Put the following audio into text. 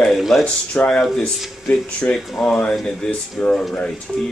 Okay, let's try out this spit trick on this girl right here.